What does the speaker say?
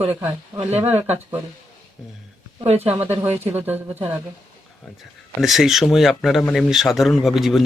করে খাই, আমরা লেবারের কাজ করি। করেছে, আমাদের হয়েছিল 10 বছর আগে। আচ্ছা, মানে সেই সময় আপনারা মানে এমনি সাধারণভাবে জীবন।